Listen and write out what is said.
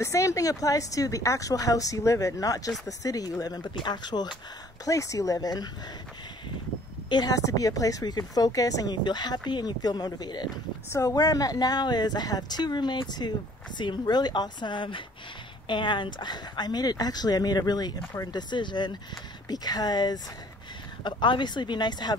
The same thing applies to the actual house you live in, not just the city you live in, but the actual place you live in. It has to be a place where you can focus and you feel happy and you feel motivated. So where I'm at now is I have two roommates who seem really awesome, and I made a really important decision because obviously it'd be nice to have